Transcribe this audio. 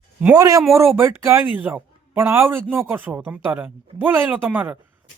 મોરે મોરો બેઠકે આવી જાઓ, પણ આવી રીત ન કરશો. તમ તારે બોલાવી લો તમારે.